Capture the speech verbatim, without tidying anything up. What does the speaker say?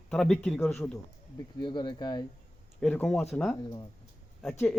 তারা বিক্রি করে শুধু? বিক্রিও করে, খায়। এরকমও আছে না? এরকম আছে। আচ্ছা।